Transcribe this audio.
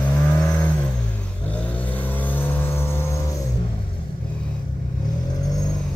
(no speech)